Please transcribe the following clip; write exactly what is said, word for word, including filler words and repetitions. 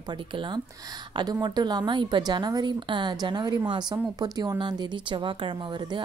படிக்கலாம். அது மட்டும் இல்லாமல் இப்போ ஜனவரி ஜனவரி மாதம் முப்பத்தி ஒன்றாந்தேதி செவ்வாய்க்கிழமை வருது.